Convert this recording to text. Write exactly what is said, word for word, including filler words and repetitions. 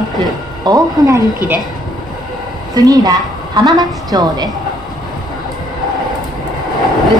大船行きです。次は浜松町です。